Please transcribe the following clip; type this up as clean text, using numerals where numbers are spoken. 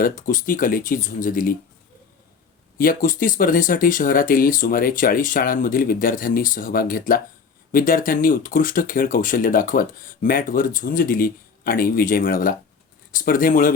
कुस्ती कलेची झुंज दिली. या कुस्ती स्पर्धेसाठी शहरातील सुमारे 40 शाळांमधील विद्यार्थ्यांनी सहभाग घेतला. विद्यार्थ्यांनी उत्कृष्ट खेळ कौशल्य दाखवत मॅटवर झुंज दिली आणि विजय मिळवला. स्पर्धेमुळे.